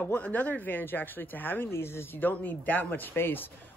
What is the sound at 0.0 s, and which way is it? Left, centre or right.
Speech, left.